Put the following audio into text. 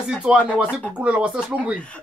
Isitswane wasiguqulela wasesilungwini.